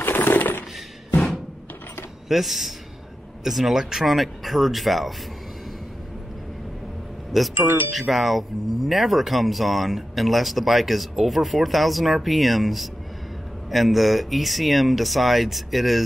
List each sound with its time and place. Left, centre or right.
0.0 s a sound: left
2.2 s speech: centre
7.5 s speech: right
7.9 s speech: centre